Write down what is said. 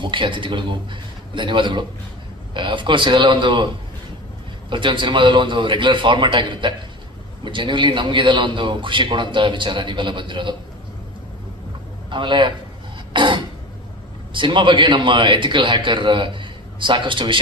ಮುಖ್ಯ ಅತಿಥಿಗಳಿಗೂ ಧನ್ಯವಾದಗಳು. ಅಫ್ಕೋರ್ಸ್ ಇದೆಲ್ಲ ಒಂದು ಪ್ರತಿಯೊಂದು ಸಿನಿಮಾದಲ್ಲೂ ಒಂದು ರೆಗ್ಯುಲರ್ ಫಾರ್ಮ್ಯಾಟ್ ಆಗಿರುತ್ತೆ. ಬಟ್ ಜೆನ್ಯೂನ್ಲಿ ನಮ್ಗೆ ಇದೆಲ್ಲ ಒಂದು ಖುಷಿ ಕೊಡೋಂಥ ವಿಚಾರ, ನೀವೆಲ್ಲ ಬಂದಿರೋದು. ಆಮೇಲೆ ಸಿನಿಮಾ ಬಗ್ಗೆ ನಮ್ಮ ಎಥಿಕಲ್ ಹ್ಯಾಕರ್ ಸಾಕಷ್ಟು ವಿಷಯ.